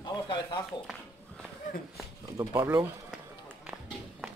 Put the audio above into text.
Vamos, cabezajo. Don Pablo.